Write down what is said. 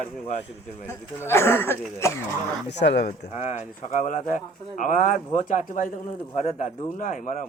ঘর আছে বিছন মেরে, বিছন মেরে দিয়ে দেয়। বিশাল ব্যাপার তো। হ্যাঁ, সকালবেলাতে আবার ভোর 4টে বাজতে কোনো ঘরে দাদু নাই মানে।